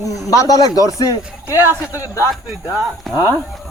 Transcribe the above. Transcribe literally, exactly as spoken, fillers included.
মাথা লাগ ধরছি। কে আছে তোকে ডাক, তুই ডাক। হ্যাঁ।